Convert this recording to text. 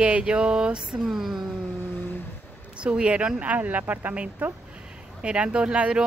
Ellos subieron al apartamento, eran dos ladrones.